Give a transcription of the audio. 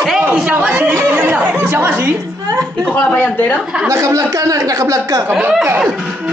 Y si hago así, mira, mira, y si hago así, y cojo la paella entera. Naka-vlog ka na, naka-vlog ka, naka-vlog ka.